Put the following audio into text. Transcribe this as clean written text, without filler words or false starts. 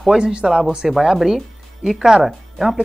Após instalar, você vai abrir e, cara, é um